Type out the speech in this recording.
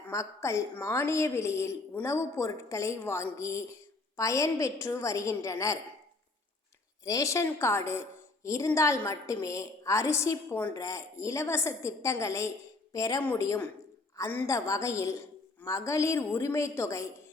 மக்கள் மானிய விலையில் உணவுப் பொருட்களை வாங்கி பயன்பெற்று வருகின்றனர். ரேஷன் கார்டு இருந்தால் மட்டுமே அரிசி போன்ற இலவச திட்டங்களை பெற முடியும். அந்த வகையில் மகளிர் உரிமைத்தொகை.